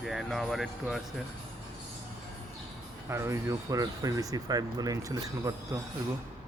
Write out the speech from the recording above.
আবার একটু আছে। আর ওই যে উপরের পিভিসি পাইপগুলো ইনস্টলেশন করতে হইব।